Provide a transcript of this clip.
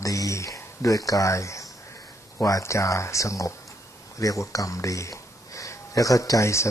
ดีด้วยกาย วาจาสงบ เรียกว่ากรรมดีแล้วก็ใจส